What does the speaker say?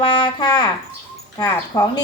วาค่ะ ค่ะของ